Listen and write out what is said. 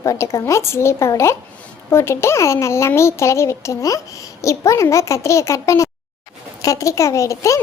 போட்டுக்கோங்க. Chilli powder போட்டுட்டு அதை நல்லாமே கிளறி விட்டுருங்க. இப்போது நம்ம கத்திரிக்காய் கட் பண்ண கத்திரிக்காவை எடுத்து